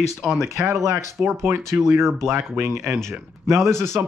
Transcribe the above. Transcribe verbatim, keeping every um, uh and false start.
Based on the Cadillac's four point two liter Blackwing engine. Now this is something